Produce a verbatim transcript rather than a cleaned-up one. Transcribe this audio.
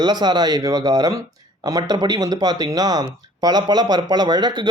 கள்ளசாராய விவகாரம், மற்றபடி வந்து பார்த்தீங்கன்னா பல பல பற்பல வழக்குகள்.